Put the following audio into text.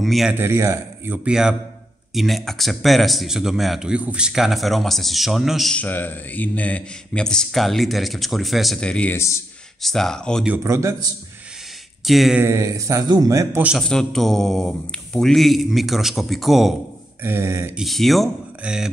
Μια εταιρεία η οποία είναι αξεπέραστη στον τομέα του ήχου. Φυσικά αναφερόμαστε στη Sonos, είναι μια από τις καλύτερες και από τις κορυφαίες εταιρείες στα audio products και θα δούμε πώς αυτό το πολύ μικροσκοπικό ηχείο.